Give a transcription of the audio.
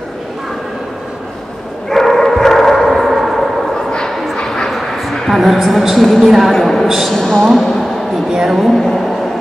Pan rozhodčí vybírá do užšího výběru.